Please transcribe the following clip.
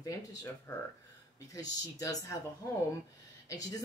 Advantage of her because she does have a home and she doesn't.